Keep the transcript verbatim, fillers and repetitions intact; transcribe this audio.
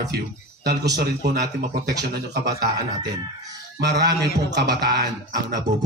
Curfew. Dahil gusto rin po natin maproteksyonan yung kabataan natin. Marami pong kabataan ang nabubuhay.